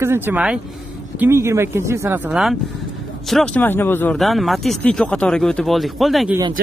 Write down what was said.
8 may 2022 yil sanasi bilan Chiroqchi mashina bozoridan Matiz Tico qatoriga o'tib oldik. Qo'ldan kelgancha.